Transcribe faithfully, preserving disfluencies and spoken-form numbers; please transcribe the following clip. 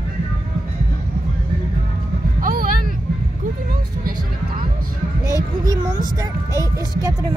Oh, um, Cookie Monster is het Thanos? Nee, Cookie Monster is Captain.